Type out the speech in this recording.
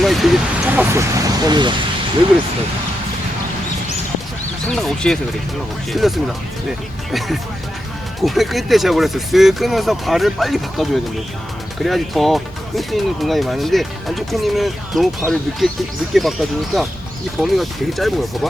공간이 되게 좁았어. 범위가. 왜 그랬어요? 생각 없이 해서 그래. 생각 없이. 틀렸습니다. 네. 공을 끌 때 제가 뭐랬어요? 쓱 끄면서 발을 빨리 바꿔줘야 된대요. 그래야지 더 끌 수 있는 공간이 많은데 안초코님은 너무 발을 늦게 바꿔주니까 이 범위가 되게 짧은 거예요. 봐봐.